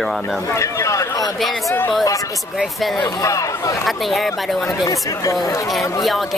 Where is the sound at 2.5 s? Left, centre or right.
Centre.